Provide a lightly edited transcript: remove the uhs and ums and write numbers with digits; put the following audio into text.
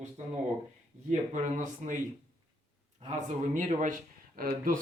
Установок є переносний газовимірювач. До